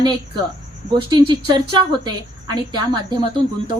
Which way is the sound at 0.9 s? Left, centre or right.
Centre.